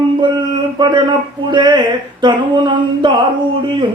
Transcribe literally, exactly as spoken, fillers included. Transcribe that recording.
పడినప్పుడే తనువునందారూడి.